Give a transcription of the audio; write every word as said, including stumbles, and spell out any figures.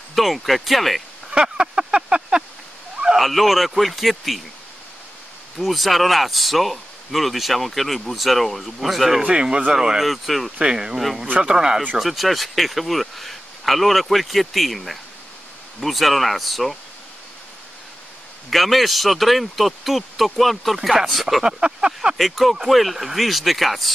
Dunque, chiavè? Allora quel chietin, buzzaronazzo, noi lo diciamo anche noi buzzarone, su buzzarone. Sì, sì, un buzzarone. Sì, un cialtronaccio. Allora quel chietin, buzzaronazzo, ga messo dentro tutto quanto il cazzo, e con quel vis de cazzo.